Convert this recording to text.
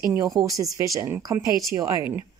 in your horse's vision compared to your own.